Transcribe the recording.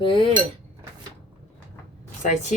ใส่ชี